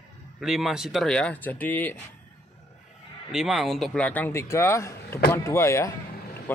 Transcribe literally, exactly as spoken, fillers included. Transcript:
lima seater ya. Jadi lima untuk belakang tiga, depan dua ya. Depan.